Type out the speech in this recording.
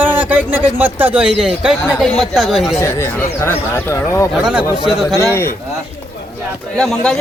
કંઈક ને કંઈક મતતા જ હોય રે, કંઈક ને કંઈક મતતા જ હોય રે. ખરા ઘરે તો હેડો. હેડો ને, પૂછીએ તો ખરા. એટલે મંગાજી.